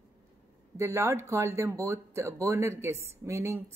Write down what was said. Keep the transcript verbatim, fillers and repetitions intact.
The Lord called them both Boanerges, meaning.